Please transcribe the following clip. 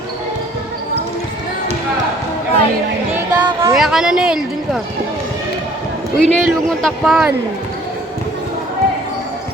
Kuya ka na, Nel. Dun ka. Uy, Nel, huwag mong takpan.